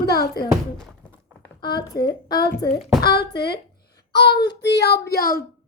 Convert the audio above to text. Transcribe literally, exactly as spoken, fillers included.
Bu da altı olsun. Altı, altı, altı, altı yap yap.